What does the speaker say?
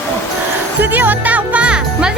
드디어 왔다, 오빠!